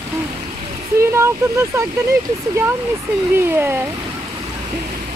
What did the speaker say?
Suyun altında saklanıyor ki su gelmesin diye.